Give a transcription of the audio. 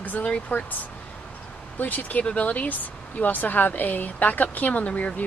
Auxiliary ports, Bluetooth capabilities. You also have a backup cam on the rear view.